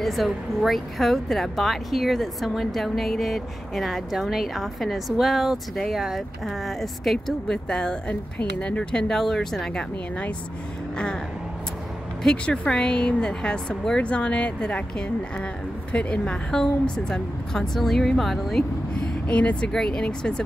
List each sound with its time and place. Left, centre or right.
0.0 s speech: centre
12.4 s a woman's voice: centre
19.2 s a woman's voice: left